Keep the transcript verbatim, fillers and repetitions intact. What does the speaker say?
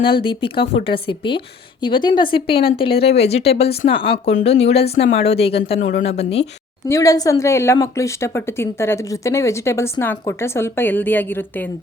Channel Deepika food recipe. ಇವತ್ತಿನ recipe ಏನಂತ ಹೇಳಿದರೆ, ವೆಜಿಟೇಬಲ್ಸ್ನ ಹಾಕ್ಕೊಂಡು ನ್ಯೂಡಲ್ಸ್ನ ಮಾಡೋದು ಹೇಗಂತ ನೋಡೋಣ ಬನ್ನಿ. ನ್ಯೂಡಲ್ಸ್ ಅಂದರೆ ಎಲ್ಲ ಮಕ್ಕಳು ಇಷ್ಟಪಟ್ಟು ತಿಂತಾರೆ. ಅದ್ರ ಜೊತೆನೇ ವೆಜಿಟೇಬಲ್ಸ್ನ ಹಾಕ್ಕೊಟ್ರೆ ಸ್ವಲ್ಪ ಹೆಲ್ದಿಯಾಗಿರುತ್ತೆ ಅಂತ.